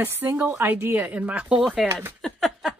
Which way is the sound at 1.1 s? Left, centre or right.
Right.